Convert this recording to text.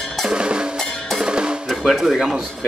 Recuerdo, digamos,